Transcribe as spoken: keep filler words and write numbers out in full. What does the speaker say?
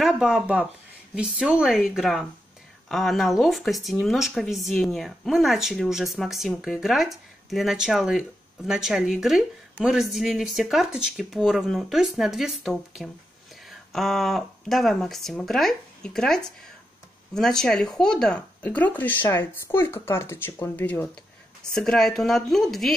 Баобаб. Веселая игра. А на ловкость и немножко везения. Мы начали уже с Максимкой играть. Для начала, в начале игры мы разделили все карточки поровну, то есть на две стопки. А, давай, Максим, играй. Играть. В начале хода игрок решает, сколько карточек он берет. Сыграет он одну, две.